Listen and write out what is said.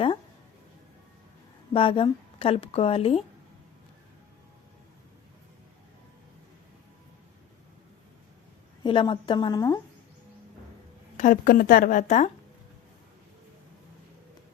బాగా కలుపుకోవాలి. ఇలా మొత్తం మనము కలుపుకున్న తర్వాత.